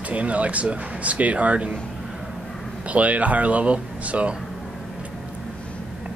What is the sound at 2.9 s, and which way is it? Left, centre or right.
Speech, right.